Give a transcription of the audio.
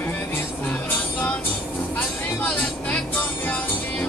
Bien sabrosón, al ritmo de este cumbión.